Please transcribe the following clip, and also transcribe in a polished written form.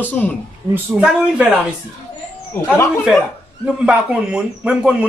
Sou moun. M sou moun. Sa nou vin fè la, mesye? Sa nou vin fè la? Nou, m pa konn moun. Mwen m konn moun.